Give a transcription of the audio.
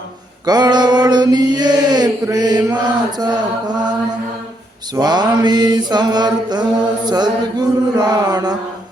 कळवळून ये प्रेमाचा पाना. स्वामी समर्थ सद्गुरु राणा.